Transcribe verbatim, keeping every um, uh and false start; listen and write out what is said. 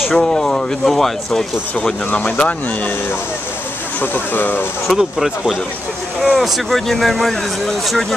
Що відбувається отут сьогодні на Майдані? Що тут, е, що тут відбувається? Ну, сьогодні, нормально, сьогодні.